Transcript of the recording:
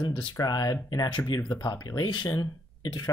Describe an attribute of the population, it describes